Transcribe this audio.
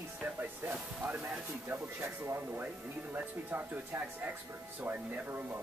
Step by step, automatically double checks along the way, and even lets me talk to a tax expert, so I'm never alone.